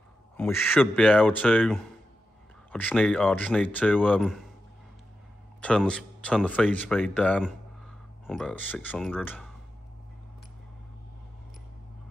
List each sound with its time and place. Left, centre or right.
0.4 s speech: centre
5.6 s speech: centre